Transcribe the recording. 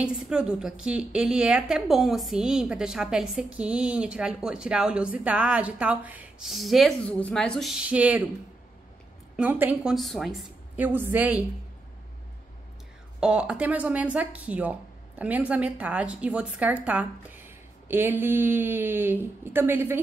Esse produto aqui, ele é até bom, assim, pra deixar a pele sequinha, tirar a oleosidade e tal. Jesus, mas o cheiro não tem condições. Eu usei, ó, até mais ou menos aqui, ó, tá menos da metade, e vou descartar. E também ele vem